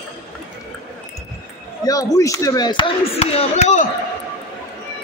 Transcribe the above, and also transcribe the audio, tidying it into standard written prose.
Ya bu işte be. Sen busun ya. Bravo.